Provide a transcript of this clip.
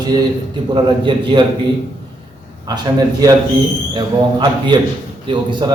ত্রিপুরা রাজ্যের জিআরপি, আসামের জিআরপি এবং আরপিএফ যে অফিসার।